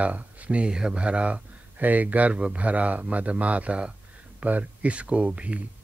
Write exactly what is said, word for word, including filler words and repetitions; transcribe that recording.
स्नेह भरा है गर्व भरा मदमाता, पर इसको भी।